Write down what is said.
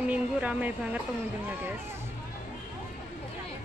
Minggu ramai banget pengunjungnya, guys.